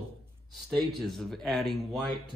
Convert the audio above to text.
Stages of adding white to